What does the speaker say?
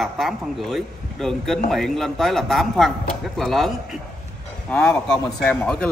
8 phân rưỡi, đường kính miệng lên tới là 8 phân, rất là lớn. Đó, bà con mình xem mỗi cái.